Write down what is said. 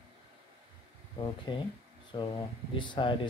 Okay, so this side is